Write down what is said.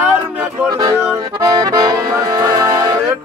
Mi acordeón, no más para.